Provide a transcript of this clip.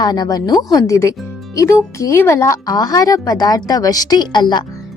ಸ್ಥಾನವನ್ನು ಹೊಂದಿದೆ. ಇದು ಕೇವಲ ಆಹಾರ ಪದಾರ್ಥವಷ್ಟೇ ಅಲ್ಲ.